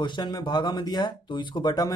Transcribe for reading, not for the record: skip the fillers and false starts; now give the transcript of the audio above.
Question में भागा में दिया है तो इसको बटा में।